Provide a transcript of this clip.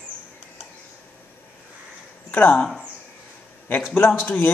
ఇక్కడ X belongs to A.